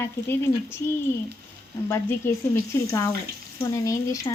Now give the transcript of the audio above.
నాకైతే ఇది మిర్చి బజ్జీకేసి మిర్చీలు కావు. సో నేను ఏం చేసిన.